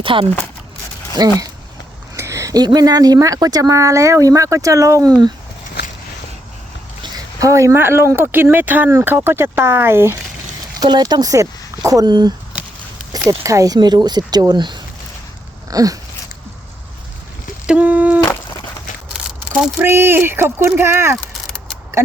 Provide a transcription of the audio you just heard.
ทัน นี่ อีกไม่นานหิมะก็จะมาแล้ว หิมะก็จะลง พอหิมะลงก็กินไม่ทันเขาก็จะตาย ก็เลยต้องเสร็จคน เสร็จใครไม่รู้เสร็จโจร ตึง ของฟรี ขอบคุณค่ะ